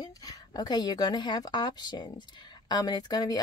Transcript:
Okay, you're going to have options. And it's going to be